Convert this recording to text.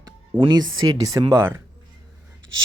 19শে December.